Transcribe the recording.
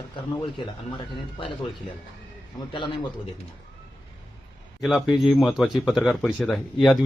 सरकारनं ओळखीला आणि मराठ्याने तर पहिलाच ओळखीला, त्यामुळे त्याला नाही महत्त्व देत नाही. आपली जी महत्वाची पत्रकार परिषद आहे या.